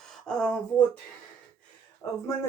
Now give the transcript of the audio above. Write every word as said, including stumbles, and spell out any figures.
А, вот. В мене.